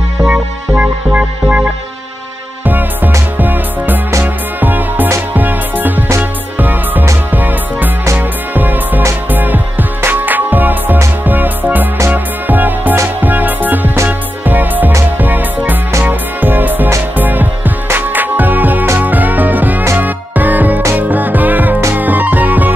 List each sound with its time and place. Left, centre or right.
0.3 s music: right